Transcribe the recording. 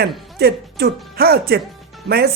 น 7.57 แม้